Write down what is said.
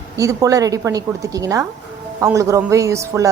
இது போல் ரெடி பண்ணி கொடுத்துட்டிங்கன்னா அவங்களுக்கு ரொம்ப யூஸ்ஃபுல்லாக.